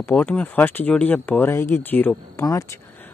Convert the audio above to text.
Support में first जोड़ी है वो रहेगी 05।